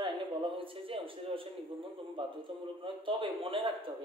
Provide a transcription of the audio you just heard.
আইনে বলা হয়েছে যে অংশীদারি ব্যবসার নিবন্ধন তোমার বাধ্যতামূলক নয়, তবে মনে রাখতে হবে।